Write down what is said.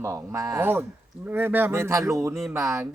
มองมาก โอ้แม่มัน นี่ถ้ารู้นี่มา